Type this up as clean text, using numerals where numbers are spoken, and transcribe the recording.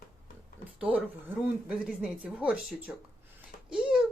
В торф, ґрунт, без різниці, в горщичок. І